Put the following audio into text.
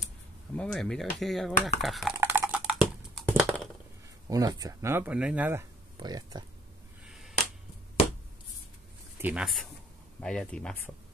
Vamos a ver, mira a ver si hay algo en las cajas. Un 8. No, pues no hay nada. Pues ya está. Timazo. Vaya timazo.